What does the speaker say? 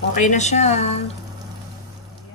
Okay na siya.